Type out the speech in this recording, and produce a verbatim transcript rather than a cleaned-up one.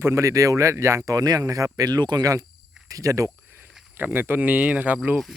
ผลผลิตเร็วและอย่างต่อเนื่องนะครับ เป็นลูกค่อนข้างที่จะดก กับในต้นนี้นะครับ ลูก